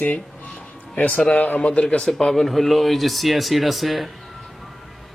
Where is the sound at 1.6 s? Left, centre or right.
Centre.